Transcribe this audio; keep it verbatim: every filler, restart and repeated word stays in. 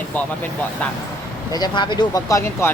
เบาะมาเป็นเบาะตัก เดี๋ยวจะพาไปดูอุปกรณ์กันก่อน